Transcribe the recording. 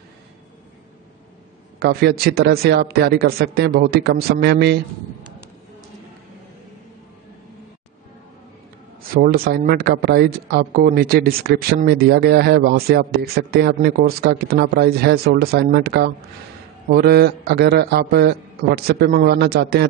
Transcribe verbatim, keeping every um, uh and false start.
काफ़ी अच्छी तरह से आप तैयारी कर सकते हैं बहुत ही कम समय में। सोल्ड असाइनमेंट का प्राइस आपको नीचे डिस्क्रिप्शन में दिया गया है, वहां से आप देख सकते हैं अपने कोर्स का कितना प्राइस है सोल्ड असाइनमेंट का। और अगर आप व्हाट्सएप पे मंगवाना चाहते हैं।